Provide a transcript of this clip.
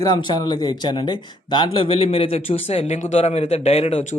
Telegram channel అయితే ఇచ్చానండి. దాంట్లో వెళ్ళి మీరైతే చూస్తే లింక్ ద్వారా మీరైతే డైరెక్ట్.